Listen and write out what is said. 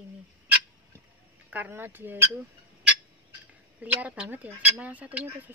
Ini karena dia itu liar banget ya, sama yang satunya tuh.